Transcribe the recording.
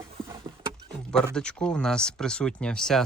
В бардачку у нас присутня вся